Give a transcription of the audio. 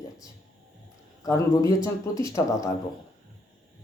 যাচ্ছে, কারণ রবি হচ্ছেন প্রতিষ্ঠাদাতা গ্রহ।